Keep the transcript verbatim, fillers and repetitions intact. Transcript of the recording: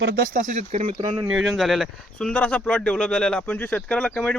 जबरदस्त असं शेतकरी मित्रांनो नियोजन झालेलं आहे. सुंदर असा प्लॉट डेव्हलप झालेला आहे. आपण जे शेतकऱ्याला कमेंट.